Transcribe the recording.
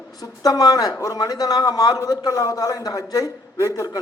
சுத்தமான ஒரு மனிதனாக மாறுவதற்கு அல்லாஹ் தஆலா இந்த ஹஜ்ஜை வைத்திருக்கின்றான்.